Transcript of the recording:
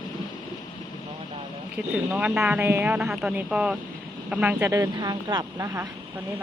คิดถึงน้องอันดาแล้วนะคะ ตอนนี้ก็กำลังจะเดินทางกลับนะคะ ตอนนี้